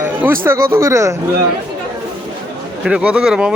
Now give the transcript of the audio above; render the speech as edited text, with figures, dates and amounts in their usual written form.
উস্তা কত করে? এটা কত করে মামা?